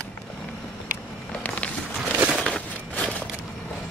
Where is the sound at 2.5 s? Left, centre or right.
Centre.